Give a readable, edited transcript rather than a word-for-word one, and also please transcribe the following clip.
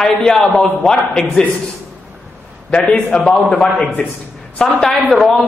Idea about what exists. That is about the what exists. Sometimes the wrong